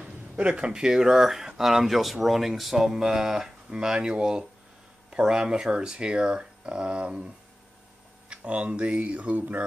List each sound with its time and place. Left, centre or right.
0.0 s speech: right
8.3 s speech: right